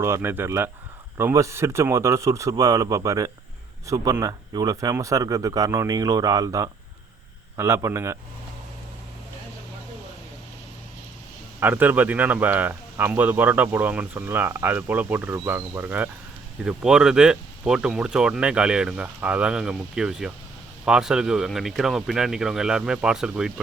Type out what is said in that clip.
போடுவார்னே தெரில. ரொம்ப சிரித்த முகத்தோட சுறுசுறுப்பாக வேலை பார்ப்பார். சூப்பர்ண்ணே, இவ்வளோ ஃபேமஸாக இருக்கிறதுக்கு காரணம் நீங்களும் ஒரு ஆள் தான். நல்லா பண்ணுங்கள். அடுத்தது பார்த்திங்கன்னா நம்ம 50 பரோட்டா போடுவாங்கன்னு சொன்னல, அது போல் போட்டுருப்பாங்க பாருங்கள். இது போடுறது போட்டு முடித்த உடனே காலி ஆகிடுங்க. அதுதாங்க அங்கே முக்கிய விஷயம். பார்சலுக்கு அங்கே நிற்கிறவங்க, பின்னாடி நிற்கிறவங்க எல்லாருமே பார்சலுக்கு வெயிட்.